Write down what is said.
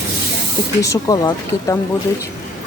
Такі шоколадки там будуть.